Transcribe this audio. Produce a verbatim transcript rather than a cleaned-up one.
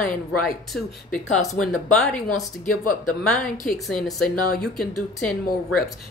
right too, because when the body wants to give up, the mind kicks in and say, no, you can do ten more reps.